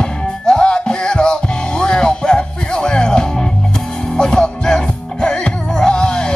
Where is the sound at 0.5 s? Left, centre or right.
Centre.